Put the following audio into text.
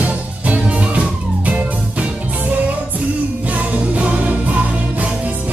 So tonight I'm gonna party like it's